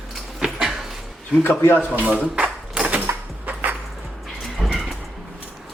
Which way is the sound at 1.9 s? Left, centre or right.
Right.